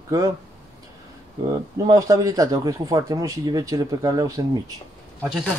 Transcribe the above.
Că nu mai au stabilitate, au crescut foarte mult și ghivecele pe care le au sunt mici. Acestea